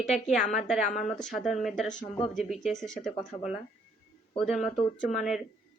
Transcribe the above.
এটা কি আমার দ্বারা, আমার মতো সাধারণ মেয়ের দ্বারা সম্ভব যে বিটিএস এর সাথে কথা বলা, ওদের মতো উচ্চমানের?